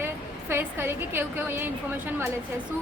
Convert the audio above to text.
Face કરીએ કે કેવું કેવું અહીંયા ઇન્ફોર્મેશન મળે છે, શું.